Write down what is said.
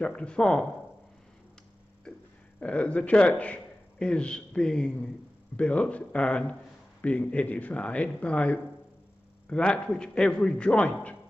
Chapter 4. The church is being built and being edified by that which every joint